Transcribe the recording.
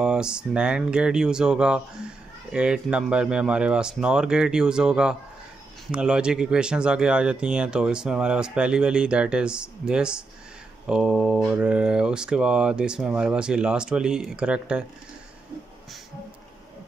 NAND gate use होगा। 8 number में हमारे पास nor gate use होगा। लॉजिक इक्वेशंस आगे आ जाती हैं, तो इसमें हमारे पास पहली वाली that is this, और उसके बाद इसमें हमारे पास ये लास्ट वाली करेक्ट है।